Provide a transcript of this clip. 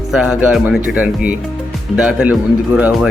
సహకారం అందించడానికి దాతలు ముందుకు రావాలి.